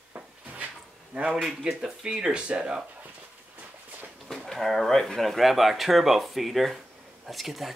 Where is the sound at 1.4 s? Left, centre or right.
Centre.